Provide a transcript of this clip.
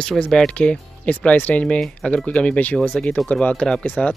To face बैठ के इस प्राइस रेंज में अगर कोई कमी पेशी हो सकी तो करवा कर आपके साथ।